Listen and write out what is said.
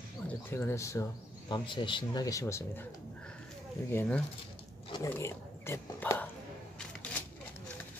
어제 퇴근해서 밤새 신나게 심었습니다. 여기에는 여기 대파.